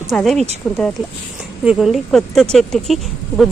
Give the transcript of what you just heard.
అదే విచ్చుకుంటుంది అట్లా. ఇదిగోండి కొత్త చెట్టుకి.